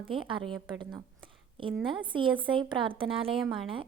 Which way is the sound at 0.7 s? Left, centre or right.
Centre.